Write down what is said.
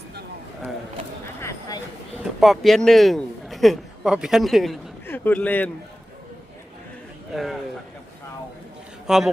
เออ ปอเปี๊ยะหนึ่ง ปอเปี๊ยะหนึ่งพูดเล่น เออ ห่อหมก